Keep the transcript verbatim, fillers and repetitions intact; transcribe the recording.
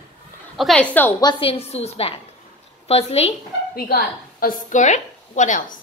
Okay, so what's in Sue's bag? Firstly, we got a skirt. What else?